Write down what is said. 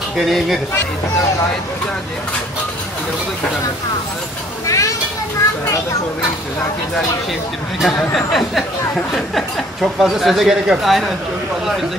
Deneyim nedir? Etler gayet güzeldi. Pilavı da güzel açıkçası. Sonra da çorbayı bitirdi. Herkes her bir şey bitirdi. Çok fazla söze gerek yok. Aynen, çok fazla söze.